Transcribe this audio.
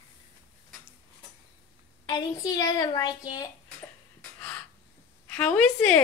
I think she doesn't like it. How is it?